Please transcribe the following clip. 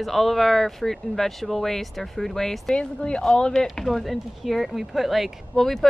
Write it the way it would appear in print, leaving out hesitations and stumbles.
All of our fruit and vegetable waste or food waste. Basically all of it goes into here, and we put